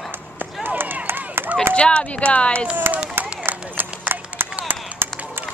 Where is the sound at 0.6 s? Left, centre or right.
Right.